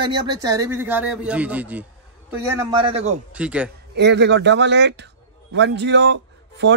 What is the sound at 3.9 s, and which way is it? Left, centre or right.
A man's voice, right.